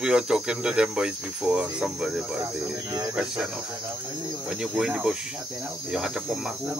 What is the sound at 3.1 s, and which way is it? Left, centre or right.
Speech, centre.